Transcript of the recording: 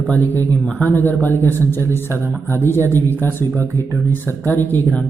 પાલિકા કે મહાનગરપાલિકા સંચાલિત શાળામાં આદિજાતિ વિકાસ વિભાગ હેઠળની સરકારી કે ગ્રાન્ટ.